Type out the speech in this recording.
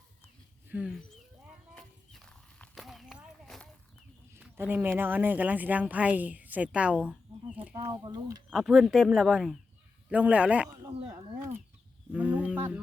ตอนนี้แม่น้องอันเนยกำลังสิดังไผ่ใส่เตา น้องไผ่ใส่เต้าปะลุง เอาพื้นเต็มแล้วบ่นี่ลงแล้วแหละ ลงแล้วแล้ว อืม มันลูกปั้น